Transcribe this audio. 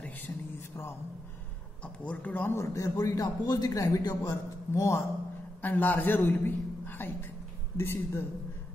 Direction is from upward to downward. Therefore, it opposes the gravity of earth more and larger will be height. This is the